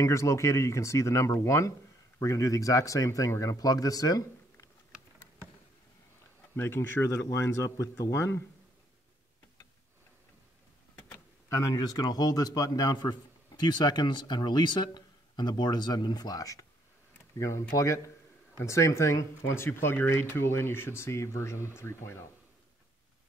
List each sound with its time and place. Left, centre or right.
0.0 s speech: left
6.5 s speech: left
7.2 s speech: left
11.4 s speech: left
11.8 s a man's voice: left
17.4 s speech: left